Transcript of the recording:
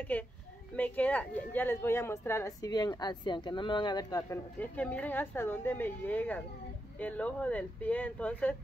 Que me queda, ya les voy a mostrar así bien, así, aunque no me van a ver toda, pero es que miren hasta dónde me llega el ojo del pie. Entonces.